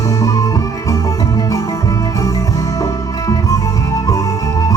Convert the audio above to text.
(no speech)